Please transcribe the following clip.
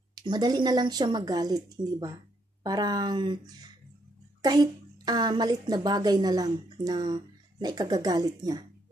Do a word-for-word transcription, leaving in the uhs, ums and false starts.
Madali na lang siya magalit, hindi ba? Parang kahit uh, maliit na bagay na lang na, na ikagagalit niya.